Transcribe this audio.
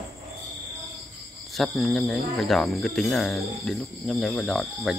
Sắp nhấp nháy vạch đỏ mình cứ tính là đến lúc nhấp nháy vạch đỏ.